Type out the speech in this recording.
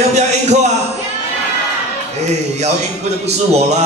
要不要 encore 啊？哎，要 encore 的不是我啦。